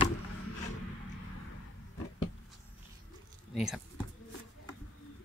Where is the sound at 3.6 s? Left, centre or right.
Centre.